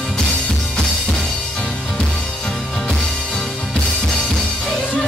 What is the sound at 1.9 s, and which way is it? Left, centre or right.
Music, centre.